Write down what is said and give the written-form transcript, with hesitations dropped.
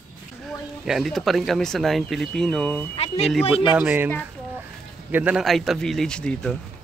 Yan, dito pa rin kami sa Nine Pilipino. At may Nilibot buhay na namin. isda po. Ganda ng Aeta Village dito.